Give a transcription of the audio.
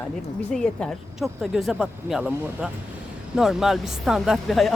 Yani bize yeter. Çok da göze batmayalım burada. Normal bir standart bir hayat.